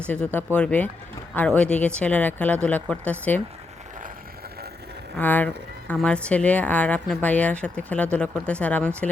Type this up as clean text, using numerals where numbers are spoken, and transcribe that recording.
জুতা পরবে। আর ওইদিকে ছেলেরা খেলাধুলা করতেছে, আর আমার ছেলে আর আপনার ভাইয়ার সাথে খেলাধুলা করতেছে, আর আমার ছেলে।